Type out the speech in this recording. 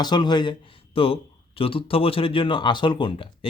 আসল হয়ে যায়। তো চতুর্থ বছরের জন্য আসল কোনটা?